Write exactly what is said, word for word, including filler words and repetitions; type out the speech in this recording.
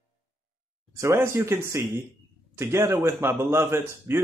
So as you can see, together with my beloved, beautiful